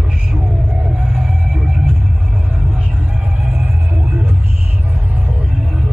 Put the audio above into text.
Show of Ghajini Music. Audience, are you ready?